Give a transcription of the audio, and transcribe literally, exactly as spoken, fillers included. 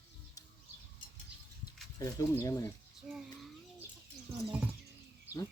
จะซุ่มอย่างเงี้ยมันเนี่ย เอาไหม